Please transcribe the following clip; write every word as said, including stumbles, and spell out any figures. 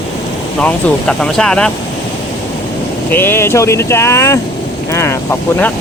น้องสู่กับธรรมชาตินะครับ โอเค โชคดีนะจ๊ะ อ่า ขอบคุณนะครับ